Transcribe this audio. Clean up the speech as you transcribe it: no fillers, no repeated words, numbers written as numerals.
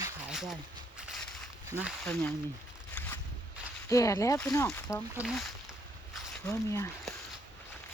ขายได้ นะ พ่อใหญ่นี่ แก่แล้วพี่น้อง สองคนนี้ ผัวเมีย